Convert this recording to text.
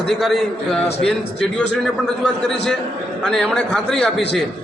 અધિકારી બેન ટીડીઓશ્રીને પણ રજૂઆત કરી છે અને એમણે ખાતરી આપી છે.